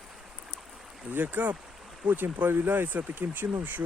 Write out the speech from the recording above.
Яка потім проявляється таким чином, що